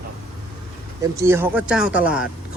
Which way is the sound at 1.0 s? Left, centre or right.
Centre.